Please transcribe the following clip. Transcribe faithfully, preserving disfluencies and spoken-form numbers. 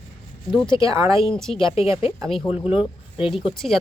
দু থেকে আড়াই ইঞ্চি গ্যাপে গ্যাপে আমি হোলগুলো রেডি করছি।